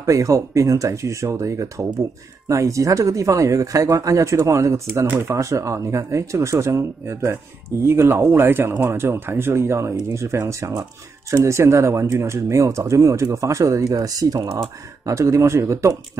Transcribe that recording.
背后变成载具时候的一个头部。那以及它这个地方呢有一个开关，按下去的话呢，这个子弹呢会发射啊。你看，哎，这个射程，对，以一个老物来讲的话呢，这种弹射力道呢已经是非常强了。甚至现在的玩具呢是没有，早就没有这个发射的一个系统了啊。啊，这个地方是有个洞。